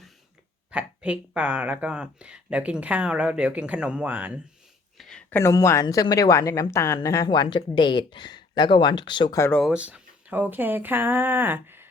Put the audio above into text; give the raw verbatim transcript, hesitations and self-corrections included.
ผัดพริกปลาแล้วก็เดี๋ยวกินข้าวแล้วเดี๋ยวกินขนมหวาน ขนมหวานซึ่งไม่ได้หวานจากน้ำตาลนะคะหวานจากเดทแล้วก็หวานจากซูคราโรส โอเคค่ะ